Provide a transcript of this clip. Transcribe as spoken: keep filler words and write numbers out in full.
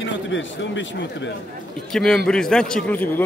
O'tib berishdi, o'n besh ming o'tib berdim. ikki million bir yuzdan chekini o'tib berdi.